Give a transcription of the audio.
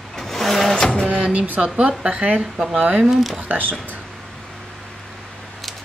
بعد از نیم ساعت بعد بخیر باقلوایمون پخته شد.